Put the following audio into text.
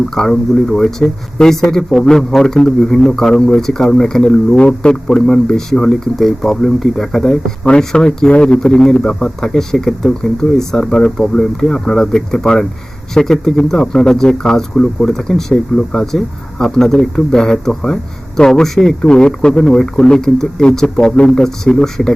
কারণগুলি রয়েছে। এই সাইটে প্রবলেম হওয়ার কিন্তু বিভিন্ন কারণ রয়েছে, কারণ এখানে লোডের পরিমাণ বেশি হলে কিন্তু এই প্রবলেমটি দেখা দেয়। অনেক সময় কি হয়, রিপেয়ারিংয়ের ব্যাপার থাকে, সেক্ষেত্রেও কিন্তু এই সার্ভারের প্রবলেমটি আপনারা দেখতে পারেন। সেক্ষেত্রে কিন্তু আপনারা যে কাজগুলো করে থাকেন সেইগুলো কাজে আপনাদের একটু ব্যাহত হয়। তো অবশ্যই একটু ওয়েট করবেন, ওয়েট করলে কিন্তু এই যে প্রবলেমটা ছিল সেটা।